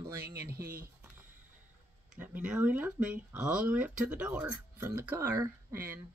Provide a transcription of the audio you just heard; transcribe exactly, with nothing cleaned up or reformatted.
And he let me know he loved me all the way up to the door from the car. And